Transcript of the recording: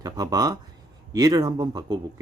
자, 봐봐. 얘를 한번 바꿔볼게.